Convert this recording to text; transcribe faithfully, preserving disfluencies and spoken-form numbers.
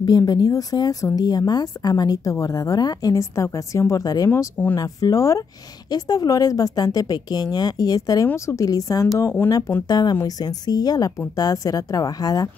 Bienvenido seas un día más a Manito Bordadora. En esta ocasión bordaremos una flor. Esta flor es bastante pequeña y estaremos utilizando una puntada muy sencilla. La puntada será trabajada.